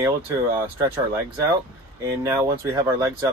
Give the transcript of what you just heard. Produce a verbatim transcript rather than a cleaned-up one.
Able to uh, stretch our legs out, and now once we have our legs up,